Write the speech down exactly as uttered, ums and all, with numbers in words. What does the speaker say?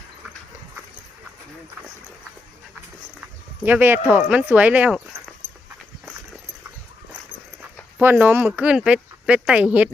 อย่าแวะเถาะมันสวยแล้ว พ่อน้อมเมื่อคืนไปไปไต่เห็ด